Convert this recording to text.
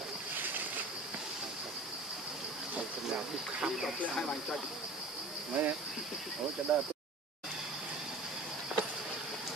មែនអូจะដើរ។